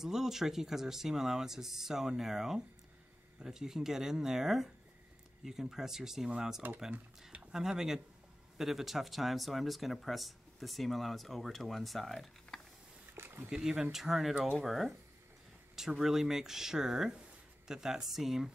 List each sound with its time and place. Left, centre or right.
0.0 s speech: centre
13.1 s a sound: right
13.5 s speech: centre